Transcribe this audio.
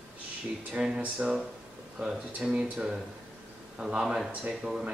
She turned herself to turn me into a llama and take over my